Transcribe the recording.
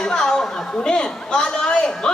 เปล่า อ่ะกูแน่ มาเลย